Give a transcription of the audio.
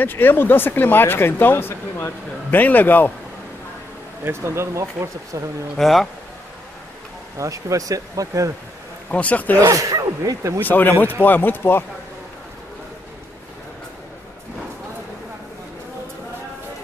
E mudança climática, então. Mudança climática. Bem legal. Eles estão dando maior força para essa reunião. É. Acho que vai ser bacana. Com certeza. Eita, é muito Saúde, é muito pó, é muito pó.